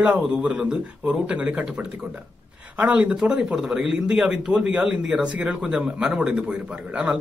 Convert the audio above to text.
7வது ஓவரிலிருந்து ஒரு ஓட்டங்களை கட்டுப்படுத்திக் கொண்டார். ஆனால் இந்த தொடரை பொறுத்தவரையில் இந்தியாவின் தோல்வியால் இந்திய ரசிகர்கள் கொஞ்சம் மனமுடைந்து போயிருப்பார்கள். ஆனால்